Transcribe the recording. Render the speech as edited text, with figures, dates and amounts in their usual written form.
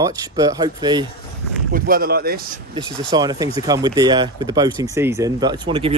But hopefully with weather like this, this is a sign of things to come with the boating season. But I just want to give you